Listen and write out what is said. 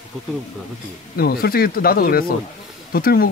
도토리묵보다 솔직히. 솔직히 또 나도 그랬어. 도토리묵.